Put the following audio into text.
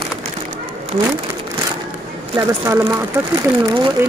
لا بس على ما أعتقد ان هو إيه.